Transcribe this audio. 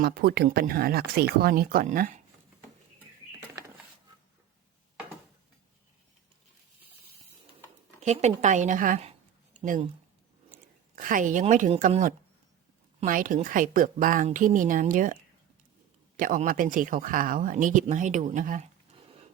มาพูดถึงปัญหาหลัก4ข้อนี้ก่อนนะ เค้กเป็นไตนะคะ1ไข่ยังไม่ถึงกำหนด หมายถึงไข่เปลือกบางที่มีน้ำเยอะ จะออกมาเป็นสีขาวๆอันนี้หยิบมาให้ดูนะคะ